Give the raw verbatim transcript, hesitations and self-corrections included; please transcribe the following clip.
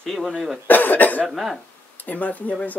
Sí, vos no ibas a hablar nada. Es más, tenía pensado.